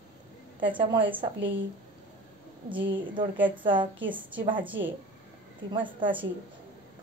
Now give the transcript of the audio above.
त्याच्यामुळेच आपली जी दोडक्याचा किसची भाजी आहे ती मस्त अशी.